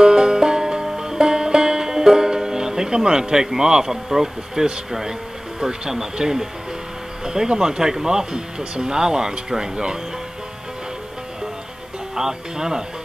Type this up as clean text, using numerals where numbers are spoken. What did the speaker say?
And I think I'm going to take them off. I broke the fifth string the first time I tuned it. I think I'm going to take them off and put some nylon strings on it. I kind of